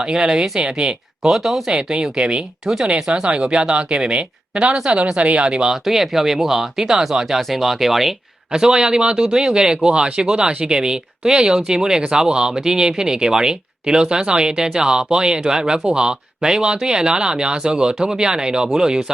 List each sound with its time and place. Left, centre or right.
0.0 s speech: centre
1.3 s speech: centre
1.7 s speech: right
5.1 s speech: right
5.7 s speech: centre
8.5 s speech: centre